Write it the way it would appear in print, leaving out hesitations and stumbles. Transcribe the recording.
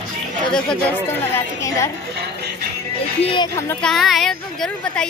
तो देखो दोस्तों, लगा चुके हैं इधर। देखिए हम लोग कहाँ आए हैं, तो जरूर बताइए।